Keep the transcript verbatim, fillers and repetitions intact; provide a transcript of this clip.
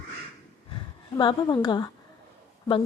Baba Vanga.